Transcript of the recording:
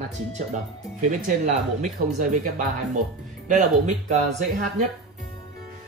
Là 9 triệu đồng. Phía bên trên là bộ mic không dây W321. Đây là bộ mic dễ hát nhất.